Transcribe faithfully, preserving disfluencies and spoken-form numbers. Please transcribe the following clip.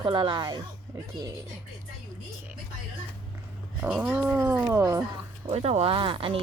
คนละลาย โอเค โอ้โอ้ยแต่ว่าอันนี้